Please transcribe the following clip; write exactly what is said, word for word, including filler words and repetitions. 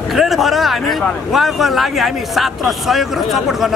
Great भएर हामी उहाँको लागि हामी साथ र सहयोग र सपोर्ट गर्न।